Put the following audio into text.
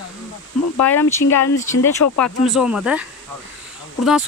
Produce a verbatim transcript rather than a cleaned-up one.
Bayram için geldiğimiz için de çok vaktimiz olmadı. Buradan